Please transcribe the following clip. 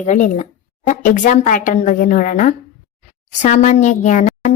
ಗಳಿಲ್ಲ. Exam pattern ಬಗ್ಗೆ ನೋಡೋಣ. ಸಾಮಾನ್ಯ ಜ್ಞಾನ.